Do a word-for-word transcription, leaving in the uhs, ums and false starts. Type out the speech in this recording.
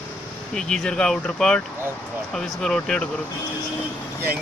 ये गीजर का outer part. अब इसको रोटेट करो पीछे से।